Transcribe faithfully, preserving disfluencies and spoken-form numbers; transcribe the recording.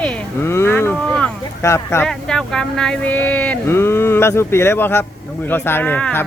อืม หาน้อง ครับครับ และเจ้ากรรมนายเวร อืมมาสู่ปีเลยบ่ครับมือเขาสร้างนี่ครับ